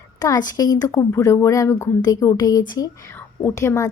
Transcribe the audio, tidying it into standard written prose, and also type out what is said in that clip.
তো আজকে কিন্তু খুব ভোরে ভোরে আমি ঘুম থেকে উঠে গেছি। উঠে।